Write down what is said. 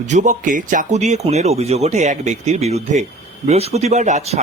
যুবককে চাকু দিয়ে খুনের অভিযোগ ওঠে এক ব্যক্তির বিরুদ্ধে। বৃহস্পতিবার রাত।